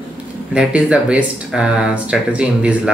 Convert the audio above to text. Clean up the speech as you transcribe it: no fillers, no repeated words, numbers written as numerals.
That is the best strategy in this.